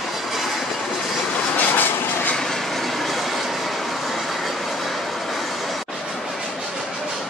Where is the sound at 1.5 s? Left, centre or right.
Left.